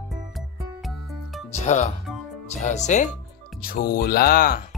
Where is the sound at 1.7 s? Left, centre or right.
Centre.